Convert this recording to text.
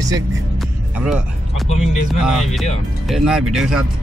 हाम्रो अपकमिङ डेजमा नयाँ भिडियो। नयाँ भिडियोको साथ।